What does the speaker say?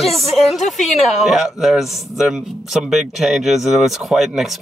Changes in Tofino. Yeah, there's some big changes. It was quite an experience.